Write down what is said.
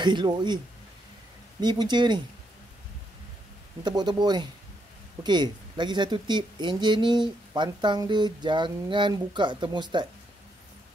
Elok lagi. Ni punca ni. Ni tebuk-tebuk ni. Okey, lagi satu tip, enjin ni pantang dia jangan buka thermostat.